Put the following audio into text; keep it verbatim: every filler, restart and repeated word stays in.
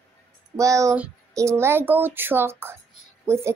Well, a Lego truck with a